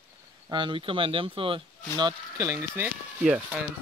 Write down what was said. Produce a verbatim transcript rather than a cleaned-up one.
And we commend them for not killing the snake. Yeah. And